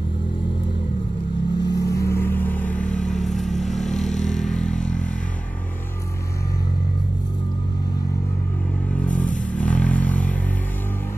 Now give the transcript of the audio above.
(no speech)